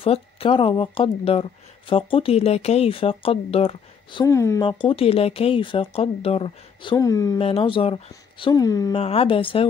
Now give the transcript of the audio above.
فكر وقدر، فقتل كيف قدر، ثم قتل كيف قدر، ثم نظر، ثم عبس.